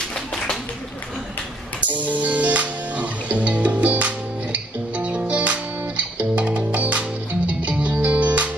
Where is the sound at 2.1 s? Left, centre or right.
Right.